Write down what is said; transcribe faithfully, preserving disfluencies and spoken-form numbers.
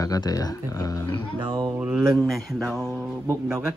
Cơ thể à? À. Đau lưng này, đau bụng, đau các.